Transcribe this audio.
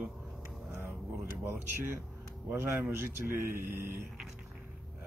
В городе Балыкчы. Уважаемые жители и